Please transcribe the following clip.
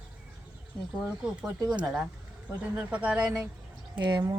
నీ కొడుకు పొట్టిగా ఉన్నాడా? పొట్టి మిరపకాయలు అయినాయి. ఏమో.